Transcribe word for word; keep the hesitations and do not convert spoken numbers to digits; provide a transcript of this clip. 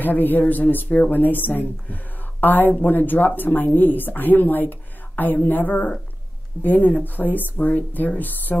Heavy hitters in the spirit when they sing. I want to drop to my knees. I am like, I have never been in a place where there is so